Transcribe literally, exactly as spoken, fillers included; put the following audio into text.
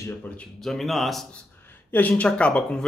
A partir dos aminoácidos, e a gente acaba convertendo.